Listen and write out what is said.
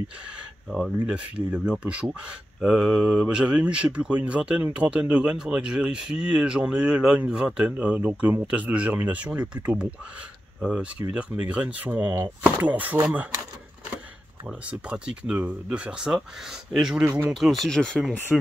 Alors lui, il a filé, il a eu un peu chaud. J'avais mis, je sais plus quoi, une vingtaine ou une trentaine de graines, faudrait que je vérifie, et j'en ai là une vingtaine. Donc mon test de germination, il est plutôt bon. Ce qui veut dire que mes graines sont plutôt en forme. Voilà, c'est pratique de faire ça. Et je voulais vous montrer aussi, j'ai fait mon semis.